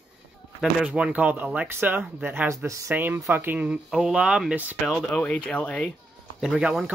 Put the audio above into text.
Then there's one called Alexa that has the same fucking Ola misspelled O-H-L-A. Then we got one called